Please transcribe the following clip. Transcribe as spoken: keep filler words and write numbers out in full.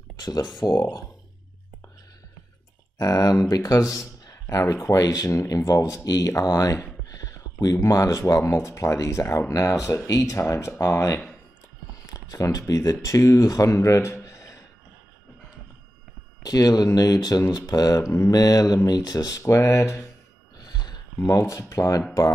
to the four. And because our equation involves E I, we might as well multiply these out now. So E times I is going to be the two hundred kilonewtons per millimeter squared multiplied by